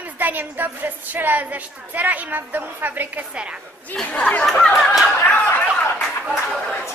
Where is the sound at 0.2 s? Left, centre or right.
Right.